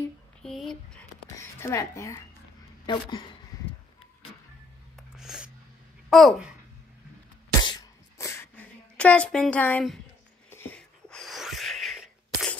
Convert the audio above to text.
Beep. Coming up there. Nope. Oh. Trash bin time.